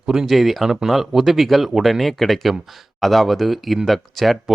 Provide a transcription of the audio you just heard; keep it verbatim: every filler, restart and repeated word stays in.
குறுஞ்செய்தி அனுப்பினால் உதவிகள் உடனே கிடைக்கும். அதாவது இந்த சேட்போட்.